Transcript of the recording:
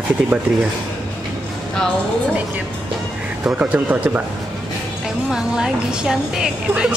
Siti Badriah? Tahu. Sedikit. Kalau kau contoh coba. Emang lagi cantik itu aja.